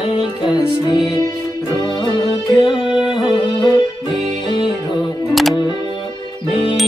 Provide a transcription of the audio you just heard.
कसले रोक्यो मेरो।